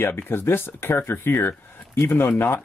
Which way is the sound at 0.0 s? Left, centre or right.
Left.